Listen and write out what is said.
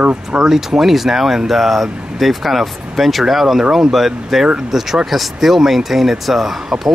early 20s now, and they've kind of ventured out on their own, but the truck has still maintained its upholstery.